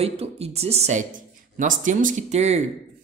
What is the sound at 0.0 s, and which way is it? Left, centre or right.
Speech, right.